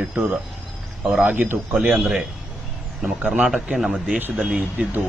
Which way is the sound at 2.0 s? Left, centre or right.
Centre.